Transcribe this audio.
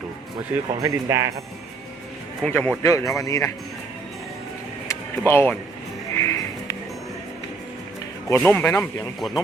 ดูมาซื้อของให้ลินดาครับ คงจะหมดเยอะนะวันนี้นะ คือบอ่อน กวดนมไปน้ำเปียงกวดนม